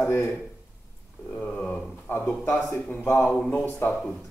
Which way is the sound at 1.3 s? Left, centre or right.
Centre.